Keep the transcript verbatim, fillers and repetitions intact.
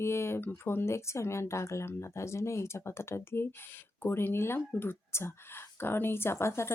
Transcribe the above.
Phone দেখছে, আমি আর ডাকলাম না, তার জন্য এই চা পাতাটা দিয়েই করে নিলাম দুধ চা। কারণ এই চা পাতাটা।